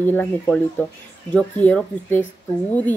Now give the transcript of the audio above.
Pilas, Nicolito. Yo quiero que usted estudie.